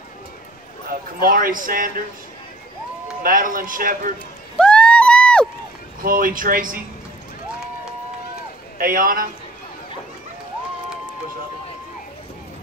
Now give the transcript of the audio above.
Kamari Sanders, Madeline Shepard, Chloe Tracy, Ayana. What's up?